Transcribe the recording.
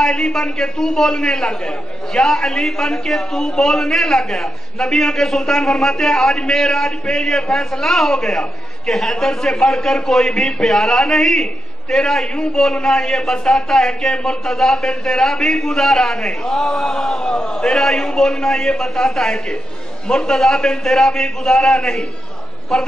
अली बन के तू बोलने लग गया, या अली बन के तू बोलने लग गया। नबियों के सुल्तान फरमाते हैं आज मेराज पे ये फैसला हो गया कि हैदर से बढ़कर कोई भी प्यारा नहीं। तेरा यूं बोलना ये बताता है कि मुर्तज़ा बिन तेरा भी गुजारा नहीं। तेरा यूं बोलना ये बताता है कि मुर्तज़ा बिन तेरा भी गुजारा नहीं।